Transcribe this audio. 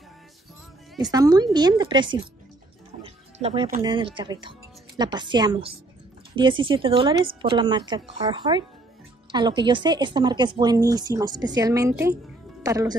Está muy bien de precio. A ver, la voy a poner en el carrito. La paseamos. $17 por la marca Carhartt. A lo que yo sé, esta marca es buenísima, especialmente para los